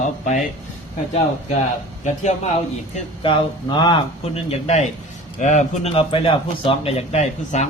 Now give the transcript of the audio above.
ไป เขาเจ้าก็เที่ยวมาเอาอีกคือเก่าเนาะ ผู้หนึ่งอยากได้ ผู้หนึ่งเอาไปแล้ว ผู้สองก็อยากได้ ผู้สาม